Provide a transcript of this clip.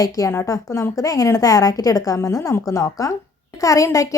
Like ചെയ്യണം കേട്ടോ. അപ്പോൾ നമുക്കിത് എങ്ങനെയാണ് തയ്യാറാക്കിയിട്ട് എടുക്കാമെന്ന് നമുക്ക് നോക്കാം. കറി ഉണ്ടാക്കി.